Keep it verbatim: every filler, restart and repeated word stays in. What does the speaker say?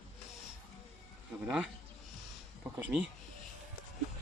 Dobra. Pokaż mi.